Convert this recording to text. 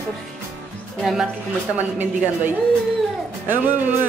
Por fin. Mira, Marky como está mendigando ahí.